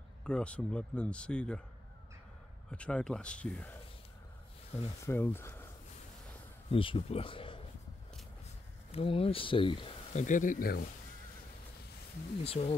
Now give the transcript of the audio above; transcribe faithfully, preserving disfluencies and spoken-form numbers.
Grow some Lebanon cedar. I tried last year and I failed miserably. Oh, I see. I get it now. These are all